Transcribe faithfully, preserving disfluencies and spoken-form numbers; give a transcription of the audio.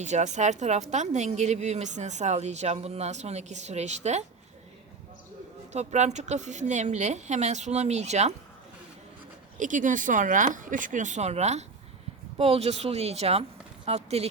Her taraftan dengeli büyümesini sağlayacağım bundan sonraki süreçte. Toprağım çok hafif nemli. Hemen sulamayacağım. İki gün sonra, üç gün sonra bolca sulayacağım. Alt delik.